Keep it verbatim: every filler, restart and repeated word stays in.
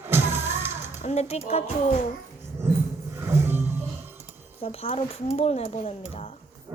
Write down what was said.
안돼, 피카츄. 그래서 바로 분볼 내보냅니다.